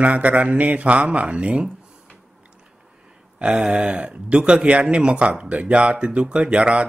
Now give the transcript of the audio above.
කරන්නේ සාමාන්‍යයෙන් දුක කියන්නේ මොකක්ද? ජාති දුක, ජරා.